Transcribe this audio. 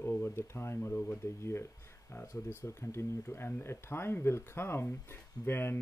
Over the time or over the year. So this will continue to, and a time will come when